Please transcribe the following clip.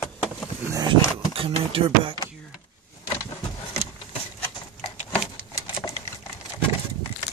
And there's a little connector back here.